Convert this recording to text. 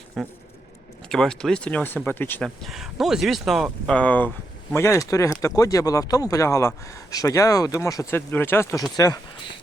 Таке, бачите, листя у нього симпатичне. Ну, звісно, моя історія гептакодія була в тому полягала, що я думав, що це дуже часто, що це.